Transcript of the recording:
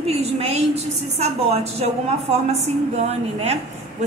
Simplesmente se sabote, de alguma forma se engane, né?